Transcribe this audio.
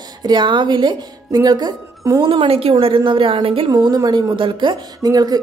രാവിലെ നിങ്ങൾക്ക് 3 മണിക്ക് ഉണരുന്നവരാണെങ്കിൽ 3 മണി മുതൽക്ക് നിങ്ങൾക്ക്